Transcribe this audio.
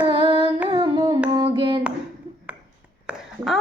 Momogel.